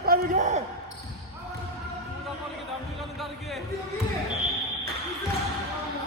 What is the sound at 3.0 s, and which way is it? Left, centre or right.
Music, centre.